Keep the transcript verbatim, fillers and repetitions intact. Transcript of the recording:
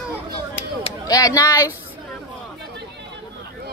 Yeah, nice.